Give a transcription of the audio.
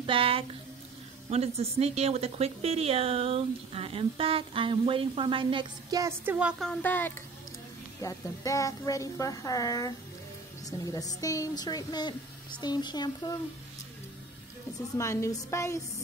Back. Wanted to sneak in with a quick video. I am back. I am waiting for my next guest to walk on back. Got the bath ready for her. She's gonna get a steam treatment, steam shampoo. This is my new space.